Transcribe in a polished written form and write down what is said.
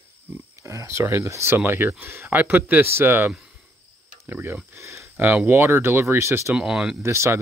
Sorry, the sunlight here. I put this, there we go, water delivery system on this side of